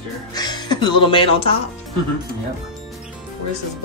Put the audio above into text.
The little man on top? Yep. Where's his